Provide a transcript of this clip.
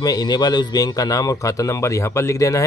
में इनेबल है उस बैंक का नाम और खाता नंबर यहाँ पर लिख देना है।